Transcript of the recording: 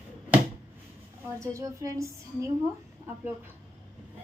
और जो जो फ्रेंड्स न्यू हो आप लोग।